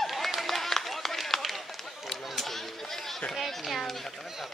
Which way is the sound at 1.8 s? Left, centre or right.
Centre.